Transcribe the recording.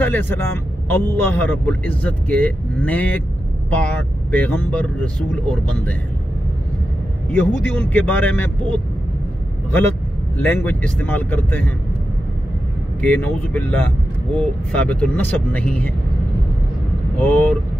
अलैहिस्सलाम अल्लाह रब्बुल इज़्ज़त के नेक पाक पैगंबर, रसूल और बंदे हैं। यहूदी उनके बारे में बहुत गलत लैंग्वेज इस्तेमाल करते हैं कि नऊज़ुबिल्लाह वो साबितुन नसब नहीं है और।